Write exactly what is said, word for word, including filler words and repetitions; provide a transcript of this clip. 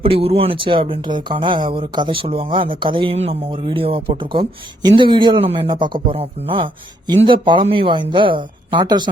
எப்படி உருவானுச்சு அப்படின்றதுக்கான ஒரு கதை சொல்லுவாங்க. அந்த கதையும் நம்ம ஒரு வீடியோவாக போட்டிருக்கோம். இந்த வீடியோவில் நம்ம என்ன பார்க்க போகிறோம் அப்படின்னா, இந்த பழமை வாய்ந்த நாட்டரசன்.